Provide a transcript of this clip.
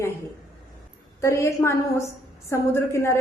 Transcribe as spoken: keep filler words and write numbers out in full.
आहे. तर एक माणूस समुद्रकिनारे.